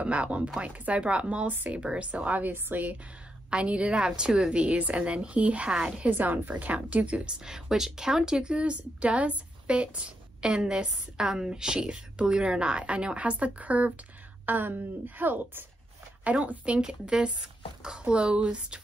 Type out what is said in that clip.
At one point, because I brought Maul's saber, so obviously I needed to have two of these, and then he had his own for Count Dooku's, which Count Dooku's does fit in this sheath, believe it or not. I know it has the curved hilt. I don't think this closed.